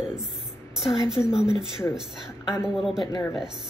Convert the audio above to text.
It's time for the moment of truth. I'm a little bit nervous.